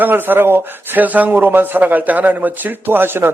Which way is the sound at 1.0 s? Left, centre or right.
Right.